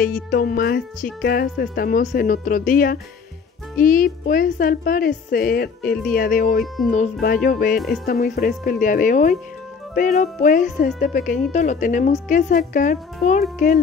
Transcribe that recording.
Videíto más, chicas, estamos en otro día y pues al parecer el día de hoy nos va a llover, está muy fresco el día de hoy, pero pues a este pequeñito lo tenemos que sacar porque